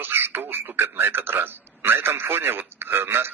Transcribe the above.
Что уступят на этот раз? На этом фоне вот нас.